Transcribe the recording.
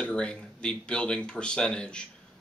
Considering the building percentage.